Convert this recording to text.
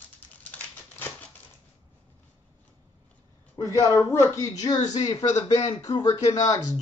We've got a rookie jersey for the Vancouver Canucks,